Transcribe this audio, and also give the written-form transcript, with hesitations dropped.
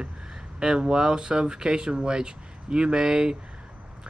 And well certification, which you may.